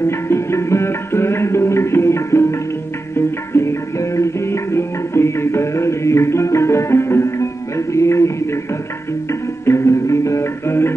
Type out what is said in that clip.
ما قالوا غير كلام ديرو في بالي ما زيد الحق. ما قالوا.